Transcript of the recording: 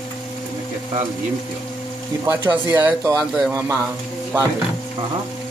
Tiene que estar limpio. Y Pacho hacía esto antes de mamá, papi. Ajá.